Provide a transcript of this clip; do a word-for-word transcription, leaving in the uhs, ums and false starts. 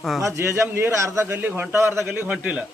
ಮತ್ತ್ ಜೇಜಮ್ ನೀರ್ ಅರ್ಧ ಗಲ್ಲಿಗೆ ಹೊಂಟಾವ, ಅರ್ಧ ಗಲ್ಲಿಗೆ ಹೊಂಟಿಲ್ಲ.